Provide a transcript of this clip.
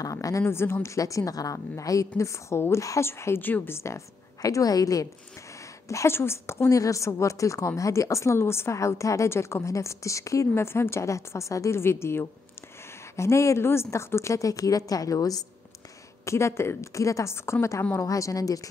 أنا نوزنهم 30 غرام مع يتنفخوا، والحشو حيجيو بزاف، حيجيو هايلين. الحشو صدقوني غير صورت لكم هذه أصلا الوصفة عاودتها على جالكم هنا في التشكيل، ما فهمت علاه تفاصيل الفيديو. هنايا اللوز ناخذ 3 كيلات تاع لوز، كيلة تاع السكر ما تعمروهاش، أنا ندير.